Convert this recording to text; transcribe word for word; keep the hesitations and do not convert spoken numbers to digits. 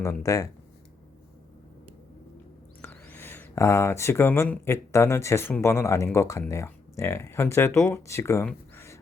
아, 지금은 일단은 제 순번은 아닌 것 같네요. 예, 현재도 지금.